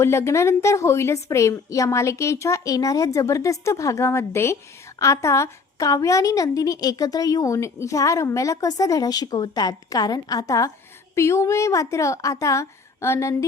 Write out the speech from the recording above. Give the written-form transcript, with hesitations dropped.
लग्नानंतर होईलच प्रेम या मालिकेच्या येणाऱ्या जबरदस्त भागामध्ये आता काव्या आणि नंदिनी एकत्र येऊन ह्या रम्याला कसा धडा शिकवतात, कारण आता पियूमुळे मात्र आता नंदिनी.